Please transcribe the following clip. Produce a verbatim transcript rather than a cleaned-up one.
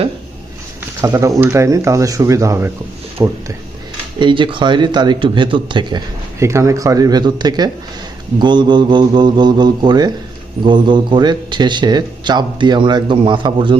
খাতাটা উল্টায় নিই, তাহলে সুবিধা হবে করতে। এই যে খয়েরি, তার একটু ভেতর থেকে, এখানে খয়েরির ভেতর থেকে গোল গোল গোল গোল গোল গোল করে গোল গোল করে ঠেসে চাপ দিয়ে আমরা একদম মাথা পর্যন্ত।